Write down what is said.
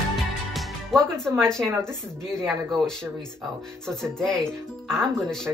Welcome to my channel. This is Beauty on the Go with Cherese O. So today, I'm going to show